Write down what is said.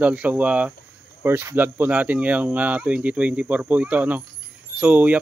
So first vlog po natin ngayong 2024 po ito, ano. So.